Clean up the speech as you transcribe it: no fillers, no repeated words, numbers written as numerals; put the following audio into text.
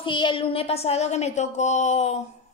El lunes pasado que me tocó.